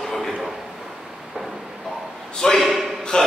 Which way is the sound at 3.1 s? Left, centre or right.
Centre.